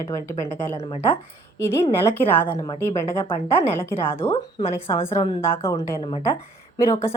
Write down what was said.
అటువంటి బెండకాయలు అనమాట. ఇది నెలకి రాదనమాట. ఈ బెండకాయ పంట నెలకి రాదు, మనకి సంవత్సరం దాకా ఉంటాయి అన్నమాట. మీరు ఒకసారి.